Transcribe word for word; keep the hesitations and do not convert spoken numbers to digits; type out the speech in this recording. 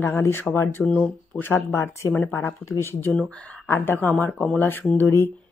রাঙাদি সবার জন্য প্রসাদ বাড়ছে, মানে পাড়া প্রতিবেশীর জন্য। আর দেখো আমার কমলা সুন্দরী।